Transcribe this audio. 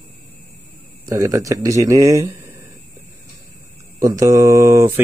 Nah, kita cek di sini untuk.